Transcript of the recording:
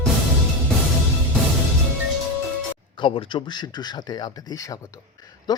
খবর 24 ইন্টুর সাথে আপনাদের স্বাগত।